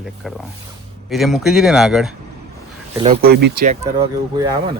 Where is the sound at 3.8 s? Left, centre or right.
Centre.